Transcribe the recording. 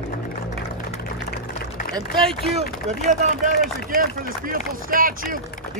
And thank you, the Vietnam veterans, again for this beautiful statue.